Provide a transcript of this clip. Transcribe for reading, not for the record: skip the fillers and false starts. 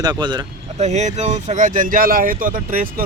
दाखवा जरा. आता हे जो सगळा जंजाल आहे तो आता ट्रेस.